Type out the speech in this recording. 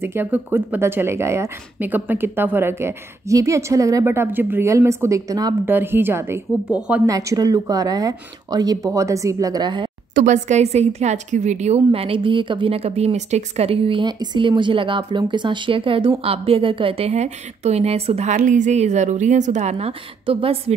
देखिए आपको खुद पता चलेगा यार मेकअप में कितना फ़र्क है। ये भी अच्छा लग रहा है, बट आप जब रियल में इसको देखते हो ना आप डर ही जाते, वो बहुत नेचुरल लुक आ रहा है और ये बहुत अजीब लग रहा है। तो बस गाइस यही थी आज की वीडियो। मैंने भी ये कभी ना कभी मिस्टेक्स करी हुई हैं, इसीलिए मुझे लगा आप लोगों के साथ शेयर कर दूं। आप भी अगर करते हैं तो इन्हें सुधार लीजिए, ये ज़रूरी है सुधारना। तो बस।